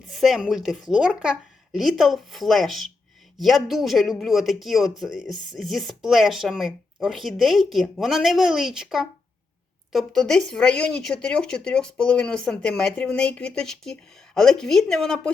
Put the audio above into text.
Це мультифлорка Little Flash. Я дуже люблю такі от зі сплешами орхідейки. Вона невеличка, тобто десь в районі 4-4,5 см в неї квіточки, але квітне вона.